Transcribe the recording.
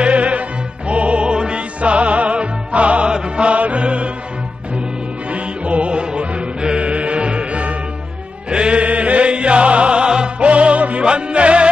봄이 싹 하루하루 물이 오르네. 에야 봄이 왔네.